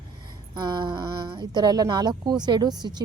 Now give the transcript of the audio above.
ಈ ಥರ ಎಲ್ಲ ನಾಲ್ಕು ಸೈಡು ಸ್ಟಿಚಿಂಗ್.